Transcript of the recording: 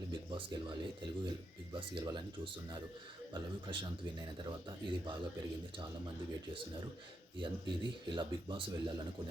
Big boss గెలవాలి, Telugu big boss గెలవాలని చూస్తున్నారు. పల్లవి ప్రశాంత్ విన్ అయిన తర్వాత ఇది బాగా పెరిగింది. చాలామంది వెయిట్ చేస్తున్నారు. ఇది ఇలా బిగ్ బాస్ వెళ్ళాలనుకునే.